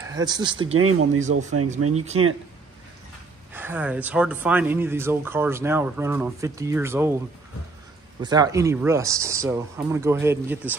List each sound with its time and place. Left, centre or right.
0.1 s speech: centre
0.7 s speech: right
2.0 s speech: right
3.5 s speech: centre
8.2 s speech: centre